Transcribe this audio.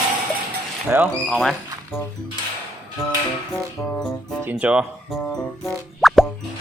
เร็วออกมา ชินโจ